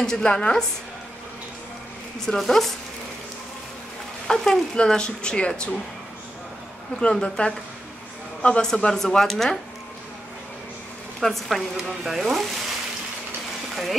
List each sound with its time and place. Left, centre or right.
0.0 s speech: centre
2.1 s speech: centre
4.3 s speech: centre
4.7 s a woman's voice: centre
7.0 s a woman's voice: centre
11.1 s speech: centre